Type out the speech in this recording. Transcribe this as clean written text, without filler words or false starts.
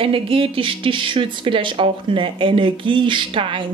Energetisch dich schützt, vielleicht auch eine Energiestein.